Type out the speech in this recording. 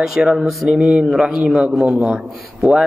Ma'asyiral muslimin rahimakumullah.